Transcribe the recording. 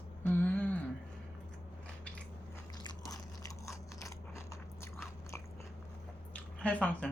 ให้ฟังเสียง